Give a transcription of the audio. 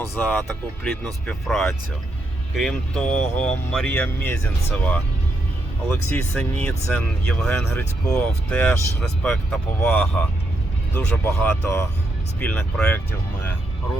За таку плідну співпрацю. Крім того, Марія Мезенцева, Олексій Синіцин, Євген Грицьков, теж респект та повага. Дуже багато спільних проєктів ми